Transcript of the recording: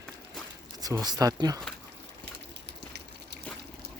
Co ostatnio?